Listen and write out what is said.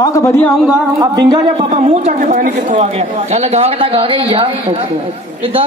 گاہک ودھیا آؤں گا۔ آ بنگا جیہا بابا منہ چک کے پتہ نہیں کتھوں آ گیا۔ چل گاہک تاں گاہک ہی آ۔ اچھا۔ کداں؟